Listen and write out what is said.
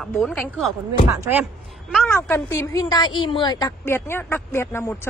Bốn cánh cửa còn nguyên bản cho em. Bác nào cần tìm Hyundai i10 đặc biệt nhá, đặc biệt là 1.